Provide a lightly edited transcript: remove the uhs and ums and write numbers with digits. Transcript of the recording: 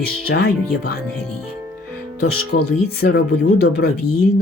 Віщаю Євангеліє. Тож коли це роблю добровільно,